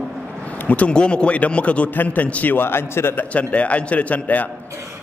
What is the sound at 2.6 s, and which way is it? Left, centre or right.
Speech, left.